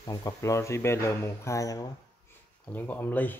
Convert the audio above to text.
Một cặp loa JBL 12 nha các bác. Những con âm ly.